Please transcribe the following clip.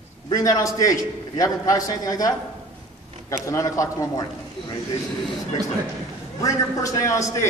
Bring that on stage. If you haven't practiced anything like that, got to 9 o'clock tomorrow morning. Right? It's big stuff. Bring your personality on stage.